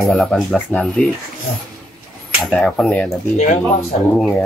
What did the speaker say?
Tanggal 18 nanti ada event ya, tapi di burung ya.